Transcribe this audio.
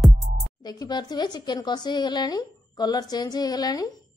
ଦେଖିପାରୁଥିବେ, ଚିକେନ କଷି ହେଇଗଲାଣି, କଲର୍ ଚେଞ୍ଜ ହେଇଗଲାଣି।